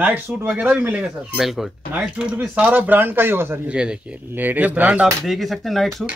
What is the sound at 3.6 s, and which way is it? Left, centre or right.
Speech, centre.